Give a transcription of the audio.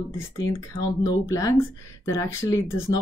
Distinct count no blanks that actually does not